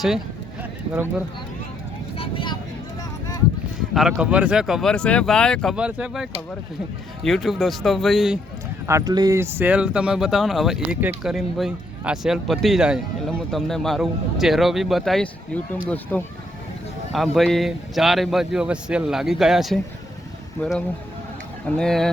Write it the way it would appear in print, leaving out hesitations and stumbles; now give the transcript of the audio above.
છે, બરોબર. અરે ખબર છે, ખબર છે ભાઈ, ખબર છે ભાઈ, ખબર છે. યુટ્યુબ દોસ્તો, ભાઈ આટલી સેલ તમે બતાવો ને, હવે એક એક કરીને ભાઈ આ સેલ પતી જાય એટલે હું તમને મારું ચહેરો બી બતાવીશ. યુટ્યુબ દોસ્તો, આ ભાઈ ચારે બાજુ હવે સેલ લાગી ગયા છે, બરાબર. અને.